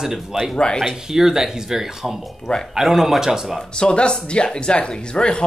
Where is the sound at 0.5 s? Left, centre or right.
Left.